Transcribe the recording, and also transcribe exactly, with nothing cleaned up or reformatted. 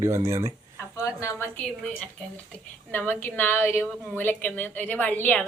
വന്നെയാണ്. അപ്പൊ നമുക്ക് ഇന്ന് നമുക്കിന്ന് ആ ഒരു മൂലക്കെന്ന് ഒരു വള്ളിയാണ്.